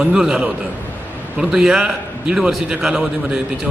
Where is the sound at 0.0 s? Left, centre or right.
Centre.